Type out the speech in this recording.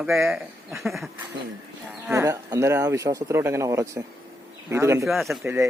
ഒക്കെ. അന്നേരം ആ വിശ്വാസത്തിലോട്ട് എങ്ങനെ ഉറച്ച്? ഇത് കണ്ട് വിശ്വാസത്തില്.